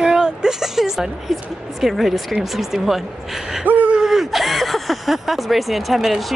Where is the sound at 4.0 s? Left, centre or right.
Centre.